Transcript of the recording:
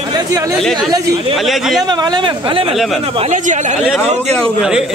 Alia ji, Alia ji, Alia ji, Alia ma'am, Alia ma'am, Alia ma'am, Alia ji, Alia ji. हो गया, हो गया।